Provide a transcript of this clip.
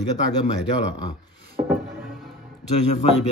一个大哥买掉了啊，这个先放一边。